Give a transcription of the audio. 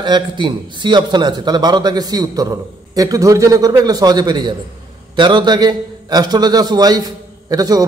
1 3, C অপশানে আছে, তাহলে 12 দাগে সি উত্তর হলো। একটু ধৈর্য নিয়ে করবে, এগুলো সহজে পেরে যাবে। 13 দাগে অ্যাস্ট্রোলজার্স ওয়াইফ, এটা হচ্ছে।